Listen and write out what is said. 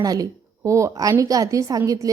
म्हणाली. हो, आणि आधी सांगितले.